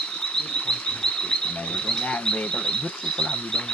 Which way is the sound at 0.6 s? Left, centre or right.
Left.